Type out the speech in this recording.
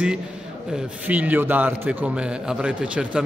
Figlio d'arte, come avrete certamente.